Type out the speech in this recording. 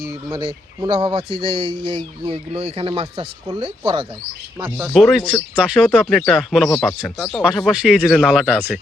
মানে মুনাফা পাচ্ছি যে এইগুলো এখানে মাছ চাষ করলে করা যায়। মাছ চাষ বড়ই চাষেও তো আপনি একটা মুনাফা পাচ্ছেন, তা তো পাশাপাশি এই যে নালাটা আছে।